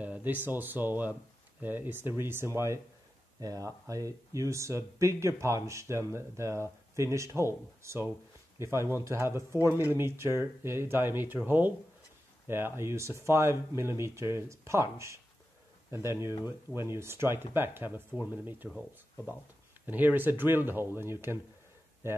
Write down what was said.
This also is the reason why I use a bigger punch than the finished hole. So if I want to have a 4 millimeter diameter hole, I use a 5 millimeter punch, and then you, when you strike it back, have a 4 millimeter hole about. And here is a drilled hole, and you can